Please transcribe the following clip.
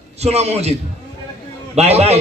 সোনা মসজিদ। ভাই, ভাই।